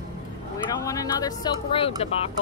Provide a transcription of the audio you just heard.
We don't want another Silk Road debacle.